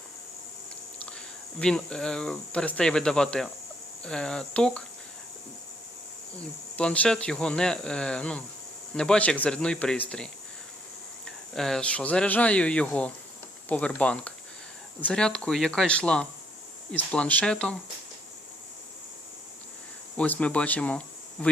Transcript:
Він перестає видавати ток, планшет його ну, не бачить як зарядний пристрій. Що, заряджаю його повербанк зарядкою, яка йшла із планшетом. Ось ми бачимо.